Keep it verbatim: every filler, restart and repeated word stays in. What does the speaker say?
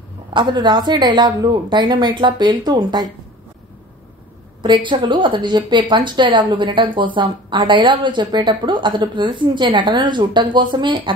అతడు రాసే డైలాగులు డైనమైట్లా పేలుతూ ఉంటాయి. ప్రేక్షకులు అతడు చెప్పే పంచ్ డైలాగులు వినటం కోసం, ఆ డైలాగులు చెప్పేటప్పుడు అతడు ప్రదర్శించే నటనను చూడటం కోసమే.